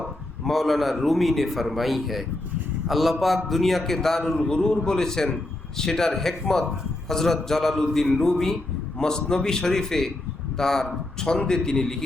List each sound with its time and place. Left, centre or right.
0.0 s a man's voice: centre